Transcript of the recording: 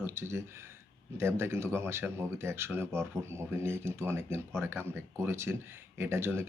হচ্ছে যে দেবদা কিন্তু কমার্শিয়াল মুভিতে অ্যাকশনে ভরপুর মুভি নিয়ে কিন্তু অনেকদিন পরে কামব্যাক করেছেন। এটার জন্য।